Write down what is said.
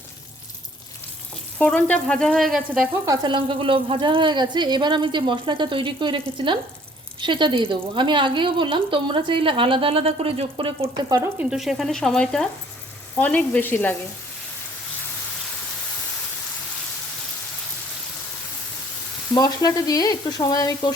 ফোড়নটা ভাজা হয়ে গেছে, দেখো কাঁচা লঙ্কাগুলো ভাজা হয়ে গেছে। এবার আমি যে মশলাটা তৈরি করে রেখেছিলাম সেটা দিয়ে দেবো। আমি আগেও বললাম তোমরা চাইলে আলাদা আলাদা করে যোগ করে করতে পারো, কিন্তু সেখানে সময়টা অনেক বেশি লাগে। মশলাটা দিয়ে একটু সময় আমি